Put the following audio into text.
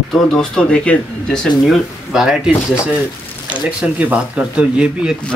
तो दोस्तों देखिए, जैसे न्यू वैरायटीज जैसे कलेक्शन की बात करते हो, ये भी एक।